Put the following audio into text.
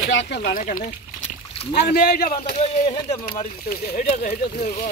আর মেয়েটা বান্ধা ওই হেন্দে মারি দিতে হইছে। হেটা।